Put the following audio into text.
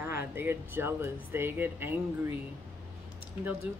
They get jealous, they get angry, and they'll do